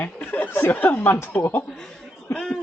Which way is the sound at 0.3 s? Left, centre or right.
Left.